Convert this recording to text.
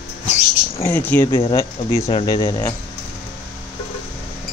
एक ये पेयर है, अभी इसे अंडे देने हैं।